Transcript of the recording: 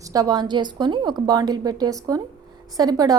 Stove on చేసుకొని ఒక బాండిల్ పెట్టేసుకొని సరిపడా.